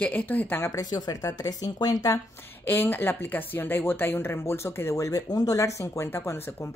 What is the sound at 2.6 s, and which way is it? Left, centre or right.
Speech, left.